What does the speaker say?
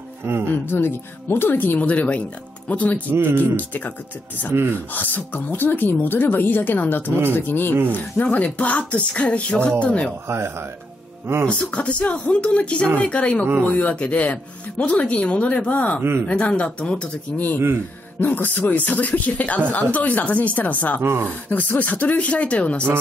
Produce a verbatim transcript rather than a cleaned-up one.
うん、その時、元の気に戻ればいいんだって。元の気って元気って書くって言ってさ、うん、あ、そっか、元の気に戻ればいいだけなんだと思った時に、うんうん、なんかね、バーッと視界が広がったのよ。はいはい。うん、あ、そっか、私は本当の気じゃないから今こういうわけで、うん、元の気に戻れば、あれなんだと思った時に、うん、なんかすごい悟りを開いた、あの、あの当時の私にしたらさ、うん、なんかすごい悟りを開いたようなさ、